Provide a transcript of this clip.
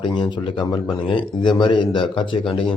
அப்படின்னு சொல்லிட்டு கமெண்ட் பண்ணுங்கள். இதே மாதிரி இந்த காட்சியை கண்டீங்க.